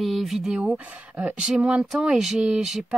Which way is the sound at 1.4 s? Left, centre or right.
Centre.